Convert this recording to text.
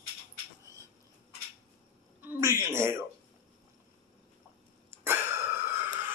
Big inhale.